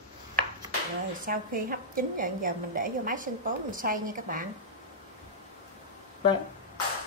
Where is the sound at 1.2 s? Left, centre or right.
Right.